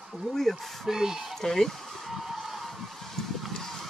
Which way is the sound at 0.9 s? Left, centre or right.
Centre.